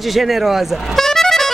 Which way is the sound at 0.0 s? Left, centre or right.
Centre.